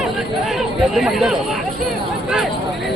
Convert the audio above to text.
ఎద్దు మందేలే.